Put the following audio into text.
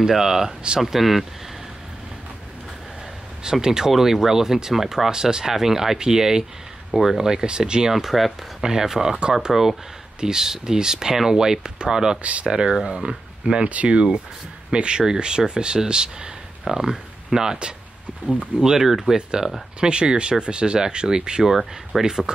Something totally relevant to my process, having IPA, or like I said, Gyeon Prep. I have CarPro, these panel wipe products that are meant to make sure your surface is not littered with, to make sure your surface is actually pure, ready for